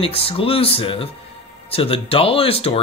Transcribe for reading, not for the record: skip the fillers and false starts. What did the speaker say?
Exclusive to the dollar store.